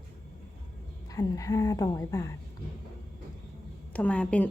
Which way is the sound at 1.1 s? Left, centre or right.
Centre.